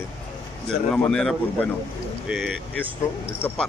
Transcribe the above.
De alguna manera, pues bueno, esta parte.